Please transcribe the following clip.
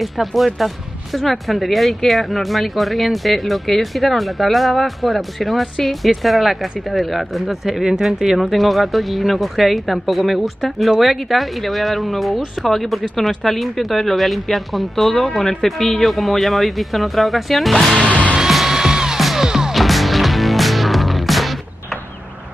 Esta puerta. Esto es una estantería de Ikea normal y corriente. Lo que ellos quitaron la tabla de abajo, la pusieron así y esta era la casita del gato. Entonces, evidentemente yo no tengo gato y no coge ahí, tampoco me gusta. Lo voy a quitar y le voy a dar un nuevo uso. Aquí porque esto no está limpio, entonces lo voy a limpiar con todo, con el cepillo, como ya me habéis visto en otra ocasión.